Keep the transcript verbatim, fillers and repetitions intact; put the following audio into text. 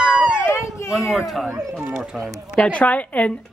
One more time. One more time. Yeah, try and.